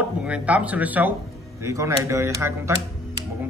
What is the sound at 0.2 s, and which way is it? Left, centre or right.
A man's voice, centre.